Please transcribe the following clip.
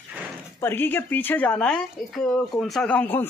परगी के पीछे जाना है, एक कौन सा गांव कौन।